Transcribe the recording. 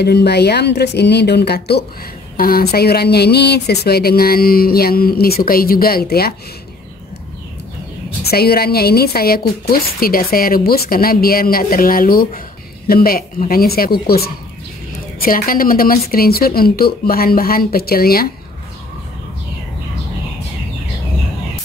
Daun bayam, terus ini daun katuk. Sayurannya ini sesuai dengan yang disukai juga gitu ya. Sayurannya ini saya kukus, tidak saya rebus karena biar nggak terlalu lembek, makanya saya kukus. Silahkan teman-teman screenshot untuk bahan-bahan pecelnya.